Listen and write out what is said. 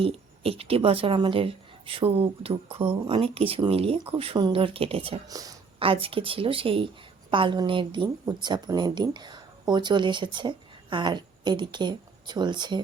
একটি বছর আমাদের সুখ দুঃখ অনেক কিছু মিলিয়ে খুব সুন্দর কেটেছে। আজকে ছিল সেই পালনের দিন, উদযাপনের দিন। ও চলে এসেছে আর এদিকে চলছে।